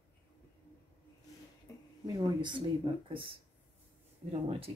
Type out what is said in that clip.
Let me roll your sleeve up because we don't want to take.